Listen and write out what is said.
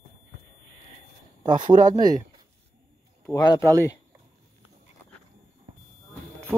Tá furado mesmo. Porrada pra ali.